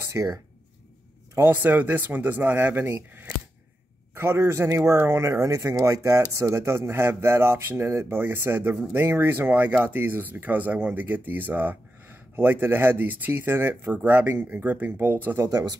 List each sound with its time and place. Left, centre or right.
0.1 s speech: right
1.4 s speech: right
4.1 s speech: right
4.6 s speech: right
4.9 s speech: right
5.5 s speech: right
15.4 s speech: right